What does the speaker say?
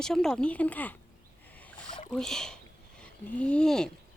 ชมดอกนี้กันค่ะ อุ้ย นี่